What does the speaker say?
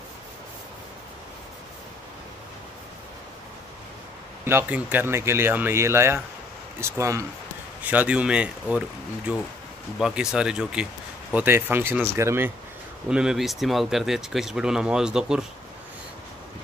Knocking करने के लिए हमने ये लाया। इसको हम शादियों में और जो बाकी सारे जो कि होते हैं फंक्शंस घर में, उन्हें में भी इस्तेमाल करते हैं। कशिर पे वनान माज दोकुर।